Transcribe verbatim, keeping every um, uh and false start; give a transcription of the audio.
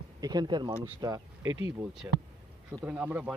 এখানকার মানুষরা এটিই বলছেন। সুতরাং আমরা।